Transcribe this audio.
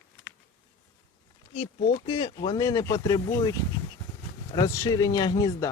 І поки вони не потребують розширення гнізда.